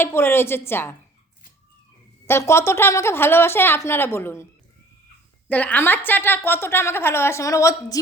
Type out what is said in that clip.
পড়ে রয়েছে চা। তাহলে কতটা আমাকে ভালোবাসে আপনারা বলুন। তাহলে আমার চাটা কতটা আমাকে ভালোবাসে, মানে ও।